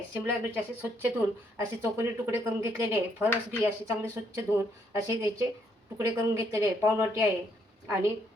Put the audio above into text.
शिमला मिरची असे स्वच्छ धुवून असे चौकोनी तुकडे करून घेतलेले आहे. फरसबी असे चांगले स्वच्छ धुवून असे त्याचे तुकडे करून घेतलेले आहे. पाववाटी आहे आणि.